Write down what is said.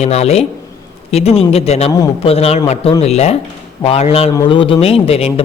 இது நீங்கள் தினமும் 30 நாள் மட்டும் இல்லை, வாழ்நாள் முழுவதுமே இந்த 2